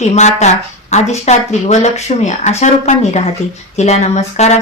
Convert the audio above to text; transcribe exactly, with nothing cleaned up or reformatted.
माता, अधिष्ठात्री व लक्ष्मी अशा रूपांनी राहते. तिला नमस्कार.